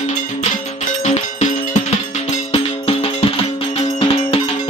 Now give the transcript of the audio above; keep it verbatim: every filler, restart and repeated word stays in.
(no speech)